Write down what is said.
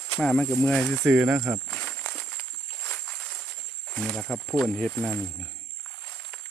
มามันก็เมื่อยซื่อๆนะครับ นี่แหละครับโพ่นเห็ดนั่น